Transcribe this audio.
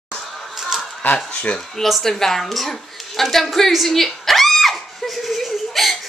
Action. Lost and found. I'm done cruising you. Ah!